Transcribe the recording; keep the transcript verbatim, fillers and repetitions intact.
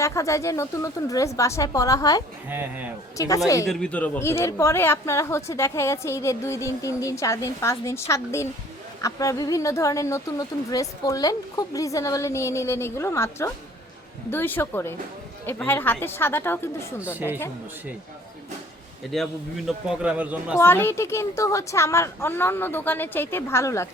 দেখা যায় যে নতুন নতুন ড্রেস বাসায় পরা হয়। হ্যাঁ হ্যাঁ, এগুলা ঠিক আছে, ঈদের ভিতরে পরতে পারবে। ঈদের পরে আপনারা হচ্ছে দেখা গেছে ঈদের দুই দিন, তিন দিন, চার দিন, পাঁচ দিন, সাত দিন আপনারা বিভিন্ন ধরনের নতুন নতুন ড্রেস পরলেন, খুব রিজনেবলে নিয়ে নিলেন এগুলো মাত্র দুইশো করে। এই ভাইয়ের হাতের সাদাটাও কিন্তু সুন্দর, দেখেন সেই সুন্দর, সেই। এটি আপু বিভিন্ন প্রোগ্রামের জন্য আছে না? কোয়ালিটি কিন্তু হচ্ছে আমার অন্য অন্য দোকানের চাইতে ভালো লাগছে।